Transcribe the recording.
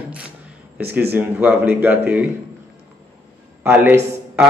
Eskize m, vwa vle gate wi. Alex.